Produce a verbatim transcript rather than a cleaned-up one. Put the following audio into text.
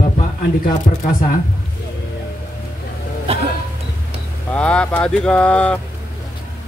Bapak Andika Perkasa. Pak, Pak Andika.